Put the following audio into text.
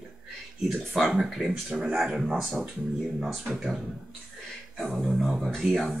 E de que forma queremos trabalhar a nossa autonomia e o nosso papel no mundo. A Aula Nova realmente.